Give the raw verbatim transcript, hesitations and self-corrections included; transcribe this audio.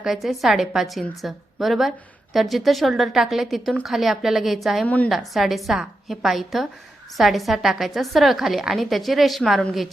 टाकायचे साडेपाच इंच, बरोबर. तर जिथं शोल्डर टाकले तिथून खाली आपल्याला घ्यायचं आहे मुंडा साडेसहा. हे पहा, इथं साडेसहा टाकायचा सरळ खाली आणि त्याची रेष मारून घ्यायची.